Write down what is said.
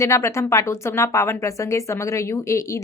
મંદિરના પ્રથમ પાટોત્સવના પાવન પ્રસંગે સમગ્ર યુએઈ.